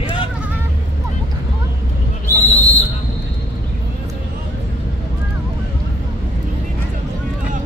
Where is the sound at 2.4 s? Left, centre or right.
Centre.